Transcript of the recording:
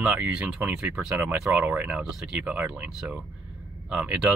Not using 23% of my throttle right now just to keep it idling. So it does.